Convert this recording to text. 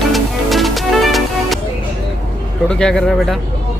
टोटो क्या कर रहा है बेटा?